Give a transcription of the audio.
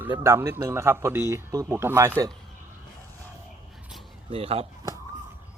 เล็บดำนิดนึงนะครับ พอดีเพิ่งปลูกต้นไม้เสร็จ นี่ครับ